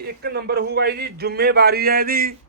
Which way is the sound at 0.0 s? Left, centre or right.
Right.